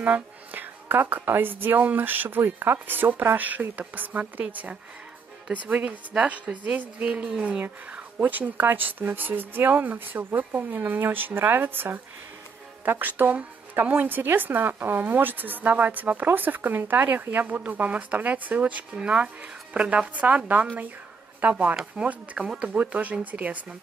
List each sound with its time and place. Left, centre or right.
0.0 s speech: right
8.2 s speech: right